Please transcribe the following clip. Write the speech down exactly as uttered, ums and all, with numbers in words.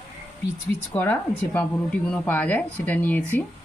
Pitch pitch করা যে পাউরুটিগুলো পাওয়া যায় সেটা নিয়েছি।